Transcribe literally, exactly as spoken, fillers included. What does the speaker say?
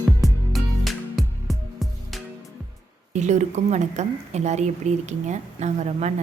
எல்லோருக்கும் வணக்கம். எல்லோரும் எப்படி இருக்கீங்க? நாங்கள் ரொம்ப.